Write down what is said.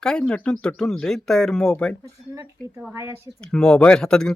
काय नटून तटून लय तयार मोबाईल. कशीच नटली तर हाय अशीच आहे. मोबाईल हातात घेऊन.